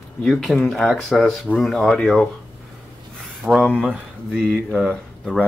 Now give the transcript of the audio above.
You can access RuneAudio from the